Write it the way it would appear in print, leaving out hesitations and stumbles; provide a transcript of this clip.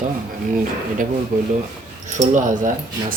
তো এটা পড়বো হলো 16,000।